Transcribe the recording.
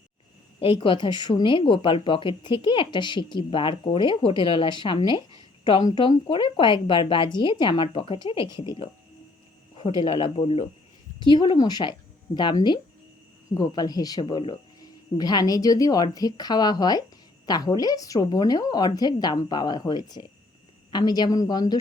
এই কথা শুনে গোপাল পকেট থেকে একটা সিকি বার করে হোটেলওয়ালার সামনে টং টং করে কয়েকবার বাজিয়ে জামার পকেটে রেখে দিল। হোটেলওয়ালা বলল, কি হলো মশাই, দাম দিন। গোপাল হেসে বলল, ঘ্রাণে যদি অর্ধেক খাওয়া হয় তাহলে শ্রবণেও অর্ধেক দাম পাওয়া হয়েছে। আমি যেমন গন্ধ।